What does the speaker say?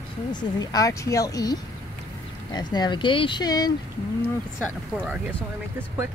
So this is the RTLE. Has navigation. It's starting to pour out here, so I'm gonna make this quick.